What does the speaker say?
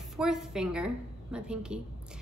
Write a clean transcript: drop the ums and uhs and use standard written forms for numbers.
Fourth finger, my pinky,